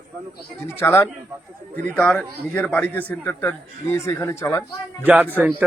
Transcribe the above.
যিনি চালান, তিনি তার নিজের বাড়িতে সেন্টারটা নিয়ে এসে এখানে চালান। যার সেন্টার।